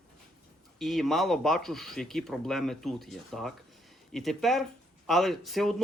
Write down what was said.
І мало бачу, які проблеми тут є. Так? І тепер, але все одно.